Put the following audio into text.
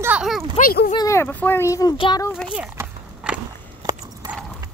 Got hurt right over there before we even got over here.